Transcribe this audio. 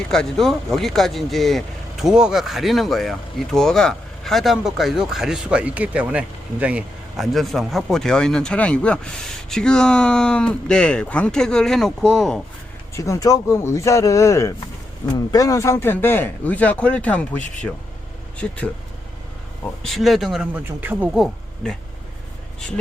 여기까지도 여기까지 이제 도어가 가리는 거예요. 이 도어가 하단부까지도 가릴 수가 있기 때문에 굉장히 안전성 확보되어 있는 차량이고요. 지금 네, 광택을 해놓고 지금 조금 의자를 빼놓은 상태인데 의자 퀄리티 한번 보십시오. 시트 실내 등을 한번 좀 켜보고, 네, 실내.